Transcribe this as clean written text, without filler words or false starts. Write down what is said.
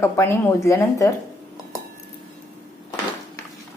कपाने मोजल्यानंतर.